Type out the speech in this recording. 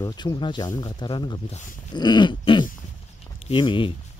충분하지 않은 것 같다라는 겁니다. 이미.